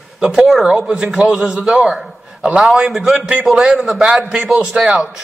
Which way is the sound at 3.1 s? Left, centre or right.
Centre.